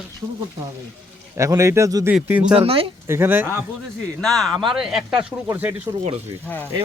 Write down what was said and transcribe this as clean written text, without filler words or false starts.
শুরু করতে হবে। এখন এইটা যদি 3-4 এখানে। হ্যাঁ বুঝেছি। না আমার একটা শুরু করেছে, এটি শুরু করেছি। হ্যাঁ।